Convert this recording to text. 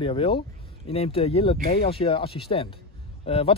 Wil. Je neemt Jillert mee als je assistent. Wat